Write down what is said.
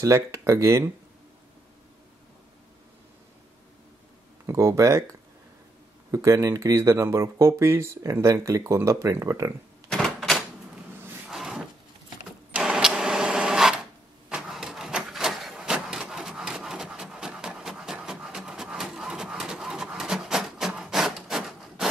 Select again, go back. You can increase the number of copies and then click on the print button.